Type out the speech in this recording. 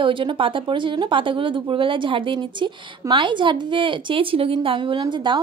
ওই জন্য পাতা পড়েছে জন্য পাতাগুলো দুপুরবেলা ঝাড় দিয়ে নিচ্ছি। মাই ঝাড় দিতে চেয়েছিল, কিন্তু আমি বললাম যে দাও।